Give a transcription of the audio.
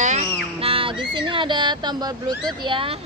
Nah, di sini ada tombol Bluetooth ya.